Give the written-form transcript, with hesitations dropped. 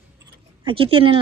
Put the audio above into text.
Aquí tienen.